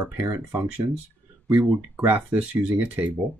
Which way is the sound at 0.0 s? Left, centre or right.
Right.